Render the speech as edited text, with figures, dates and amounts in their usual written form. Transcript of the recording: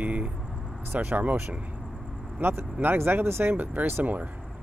Starshower Motion. Not exactly the same, but very similar.